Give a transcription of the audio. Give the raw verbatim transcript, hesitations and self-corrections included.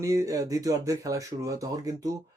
দ্বিতীয়ার্ধের খেলা শুরু হয় তখন কিন্তু।